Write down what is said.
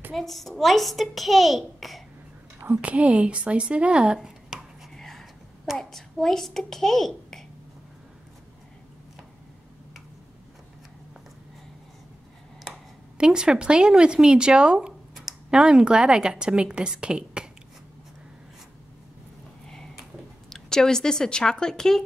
Let's slice the cake. Okay, slice it up. Let's slice the cake. Thanks for playing with me, Joe. Now I'm glad I got to make this cake. Joe, is this a chocolate cake?